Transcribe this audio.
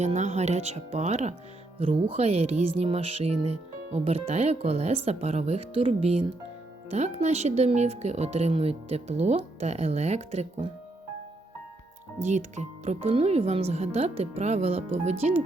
Водяна гаряча пара рухає різні машини, обертає колеса парових турбін. Так наші домівки отримують тепло та електрику. Дітки, пропоную вам згадати правила поведінки.